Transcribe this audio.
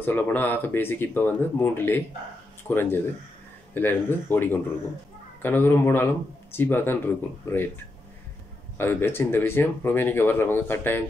சொல்லப்போனால் ஆக பேசிக் இப்போ வந்து 3 லே குறைஞ்சது இதிலிருந்து ஓடிக்கொண்டிருக்கும். கன தூரம் போனாலும் சீப்பாக தான் இருக்கும் ரேட். அது பெஸ்ட். இந்த விஷயம் ருமேனிக்கு வர்றவங்க கட்டாயம்.